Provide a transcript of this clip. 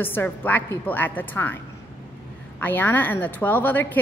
To serve black people at the time. Ayanna and the 12 other kids.